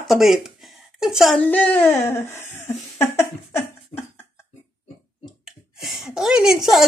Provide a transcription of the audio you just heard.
الطبيب نتاع عيني نتاع.